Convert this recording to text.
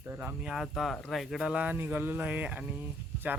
तर आम्ही आता रायगडाला निघालेलो आहे आणि चार.